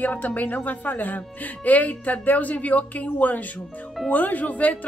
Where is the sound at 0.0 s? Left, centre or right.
Left.